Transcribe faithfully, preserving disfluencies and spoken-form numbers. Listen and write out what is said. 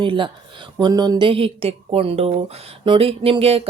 ಇಲ್ಲ. ಒಂದೊಂದೇ ಹೀಗೆ ತೆಕ್ಕೊಂಡು ನೋಡಿ ನಿಮಗೆ.